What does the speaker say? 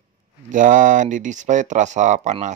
Dan di display terasa panas.